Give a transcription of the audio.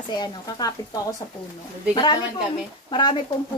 Kasi ano, kakapit po ako sa puno. Mabigat naman kami. Marami pong